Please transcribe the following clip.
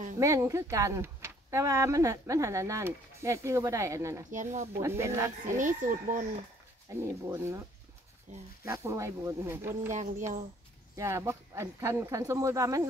แม่นคือกัน แต่ว่ามันหันอันนั้นแม่จื้อบ่ได้อันนั้นน่ะ เขียนว่าบน มันเป็นหลักสิบ อันนี้สูตรบน อันนี้บนเนาะ จ้ะ หลักหน่วยบนนี่ บนอย่างเดียว จ้ะ บ่ อันคันสมมุติว่ามัน